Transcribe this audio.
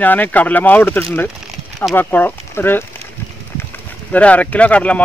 ഞാൻ കടലമാവ് എടുത്തിട്ടുണ്ട്. അപ്പോൾ ഒരു അര കിലോ കടലമാവ്.